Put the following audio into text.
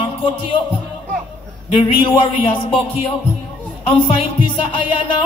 Cut you up. The real warriors buck you up. And find piece of iron.